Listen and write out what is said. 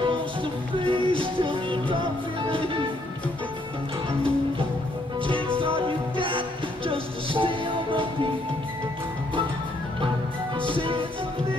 Wants to please till you don't feel the heat. Takes all you got just to stay on the beat. You say it's a